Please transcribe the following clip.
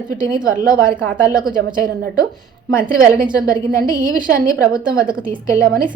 గ్రాట్యుటీని త్వరలో వారి ఖాతాల్లోకి జమ చేయనున్నట్టు మంత్రి వెల్లడించడం జరిగిందండి. ఈ విషయాన్ని ప్రభుత్వం వద్దకు తీసుకెళ్లామని.